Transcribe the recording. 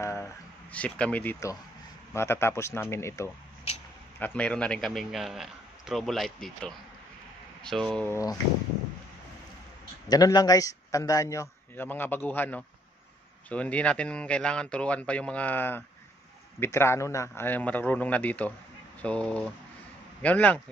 Shift kami dito. Matatapos namin ito. At mayroon na rin kaming strobo light dito. So ganun lang guys, tandaan nyo sa mga baguhan, no. So hindi natin kailangan turuan pa yung mga veterano na, ay marunong na dito. So ganun lang.